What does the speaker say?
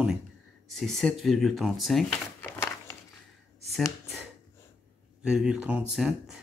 C'est 7,35, 7,37.